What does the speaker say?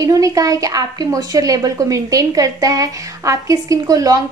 इन्होंने कहा है कि आपके मॉइस्चर लेवल को मेंटेन करता है, आपकी स्किन को लॉन्ग।